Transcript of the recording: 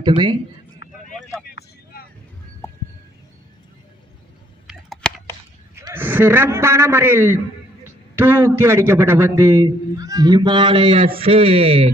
மட்டுமே. சிறப்பான முறையில் தூக்கி அடிக்கப்பட்ட பந்து இமாலய 6.